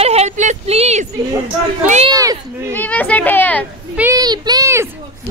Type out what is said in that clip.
Helpless, please. Please. We will sit here. Please, please.